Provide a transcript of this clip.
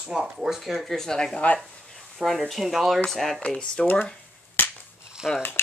Swap Force characters that I got for under $10 at a store.